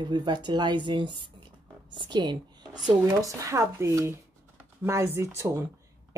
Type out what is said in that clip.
Revitalizing skin. So we also have the Maxitone.